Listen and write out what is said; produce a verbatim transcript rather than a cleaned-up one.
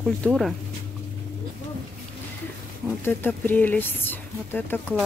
Культура. Вот это прелесть, вот это класс.